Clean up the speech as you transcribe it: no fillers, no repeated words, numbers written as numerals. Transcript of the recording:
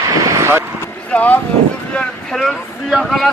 Bize abi özür dilerim, teröristi yakala.